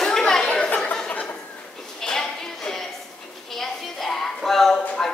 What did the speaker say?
Too many restrictions. You can't do this, you can't do that. Well, I